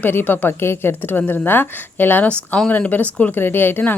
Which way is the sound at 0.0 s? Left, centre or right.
Left.